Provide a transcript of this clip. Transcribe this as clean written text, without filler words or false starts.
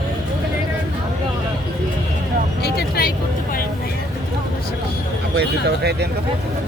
এইটা ট্রাই করতে পারেন ভাইয়া। আপু, এই দুটো উঠাই দেন তো।